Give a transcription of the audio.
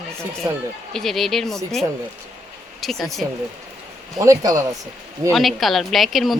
600। এই যে রেডের মধ্যে। 600। ঠিক আছে। 600। অনেক কালার আছে, নিয়ে নেবেন। অনেক কালার, ব্ল্যাকের মধ্যে।